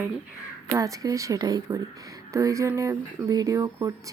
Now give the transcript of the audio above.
হয়নি, তো আজকে সেটাই করি। তো ওই জন্যে ভিডিও করছি।